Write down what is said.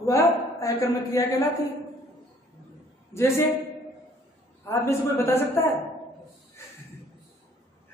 वह अकर्मक क्रिया कहलाती है। जैसे आप में से कोई बता सकता है?